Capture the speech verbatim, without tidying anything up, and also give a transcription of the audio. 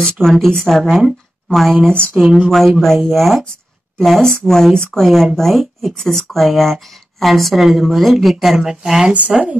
Twenty seven minus ten y by x plus y square by x square. Answer எழுதும்போது determinant answer.